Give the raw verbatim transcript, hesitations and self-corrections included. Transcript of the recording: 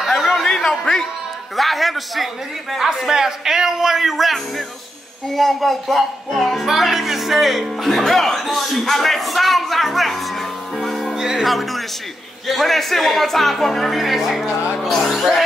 Hey, we don't need no beat, cause I handle shit, nigga. I smash and one of you rap niggas who won't go bump, bump. My nigga said, yeah, I make songs, I rap, nigga. Yeah. How we do this shit. Run that shit one more time for me. Let me hear that shit.